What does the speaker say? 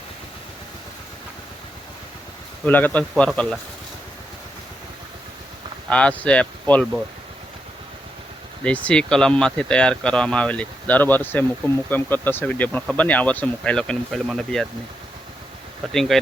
એવું લાગે તો ફુવારો કલાક. આ છે એપલ બોર, દેશી કલમમાંથી તૈયાર કરવામાં આવેલી. દર વર્ષે મૂકું મૂકું એમ કરતા છે વિડીયો, પણ ખબર નહીં આ વર્ષે મુકાયેલો કે નહીં મુકાયેલો, મને બી યાદ નહીં. કટિંગ.